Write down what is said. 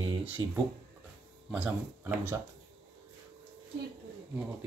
Sibuk masa mana Musa? Tidur. Oh,